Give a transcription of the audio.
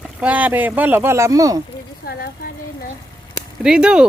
পারে, বলো বলো আম্মু। রিদু।